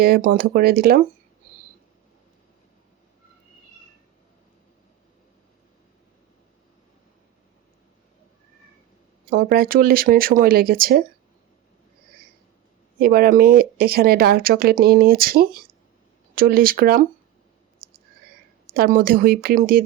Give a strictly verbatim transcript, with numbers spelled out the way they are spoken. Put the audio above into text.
বন্ধ করে দিলাম। আমার প্রায় চল্লিশ মিনিট সময় লেগেছে। এবার আমি এখানে ডার্ক চকলেট নিয়ে নিয়েছি চল্লিশ গ্রাম, তার মধ্যে হুইপ ক্রিম দিয়ে।